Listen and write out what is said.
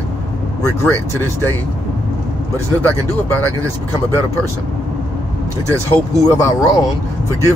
regret to this day. But there's nothing I can do about it. I can just become a better person. And just hope whoever I wrong forgive.